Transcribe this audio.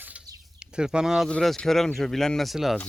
Tırpanın ağzı biraz körelmiş, o bilenmesi lazım.